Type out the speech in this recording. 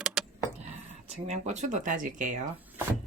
자, 청양고추도 다질게요.